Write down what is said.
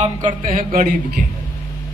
काम करते हैं गरीब के।